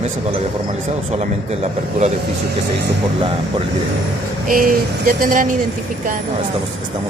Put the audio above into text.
Mesa no la había formalizado, solamente la apertura de oficio que se hizo por el video. ¿Ya tendrán identificado? No, estamos